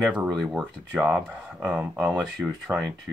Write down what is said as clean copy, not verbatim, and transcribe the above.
Never really worked a job unless she was trying to.